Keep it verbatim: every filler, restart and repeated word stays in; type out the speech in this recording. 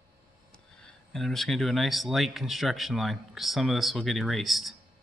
And I'm just gonna do a nice light construction line because some of this will get erased.